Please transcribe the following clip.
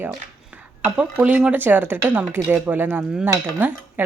അപ്പോൾ പുളിയും കൂടെ ചേർത്തിട്ട് നമുക്കിതേപോലെ നന്നായിട്ടൊന്ന്